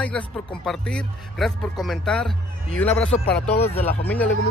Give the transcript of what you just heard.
Gracias por compartir, gracias por comentar y un abrazo para todos de la familia Leguminosa.